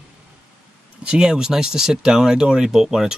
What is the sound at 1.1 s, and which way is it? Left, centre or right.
Speech, centre.